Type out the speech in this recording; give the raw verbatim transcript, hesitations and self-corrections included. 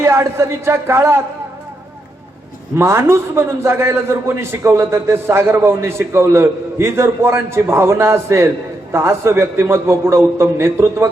अडचणीच्या काळात माणूस म्हणून जगायला जर कोणी शिकवलं तर ते सागर भाऊंनी शिकवलं. ही जर पोरांची भावना असेल तर असं व्यक्तिमत्व पुढे उत्तम नेतृत्व.